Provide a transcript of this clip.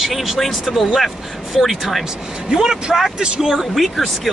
Change lanes to the left 40 times. You want to practice your weaker skills.